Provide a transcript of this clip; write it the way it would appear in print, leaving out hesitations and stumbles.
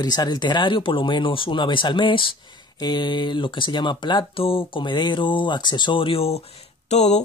Revisar el terrario por lo menos una vez al mes, lo que se llama plato, comedero, accesorio, todo.